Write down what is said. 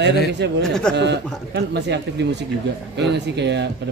Ayo dong, Kiesha boleh. Kan masih aktif di musik juga. Pengen nggak sih kayak ke